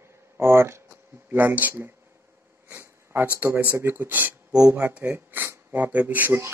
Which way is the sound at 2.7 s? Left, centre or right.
Right.